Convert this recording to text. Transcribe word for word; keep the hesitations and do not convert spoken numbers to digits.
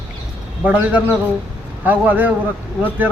ಬಡಜನರು ಹಾಗೂ ಅದೇ ವೃತ್ತಿಯ.